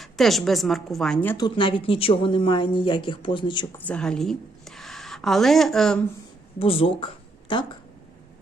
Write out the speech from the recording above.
Теж без маркування. Тут навіть нічого немає, ніяких позначок взагалі. Але бузок, так?